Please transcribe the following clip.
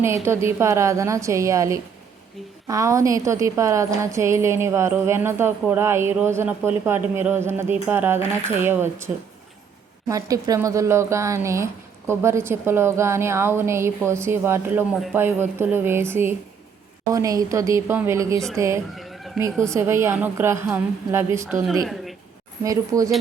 నెయ్యితో దీపారాధన చేయాలి. ఆవు నెయ్యితో దీపారాధన చేయలేని వారు వెన్నతో కూడా ఈ రోజున పోలిపాడ్యమి రోజున దీపారాధన చేయవచ్చు. మట్టి ప్రమిదల్లో కానీ కొబ్బరి చిప్పలో కానీ ఆవు నెయ్యి పోసి వాటిలో 30 ఒత్తులు వేసి ఆవు నెయ్యితో దీపం వెలిగిస్తే మీకు శివయ్య అనుగ్రహం లభిస్తుంది. మీరు పూజలు.